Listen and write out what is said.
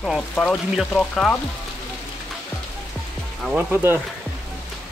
Pronto, farol de milha trocado. A lâmpada.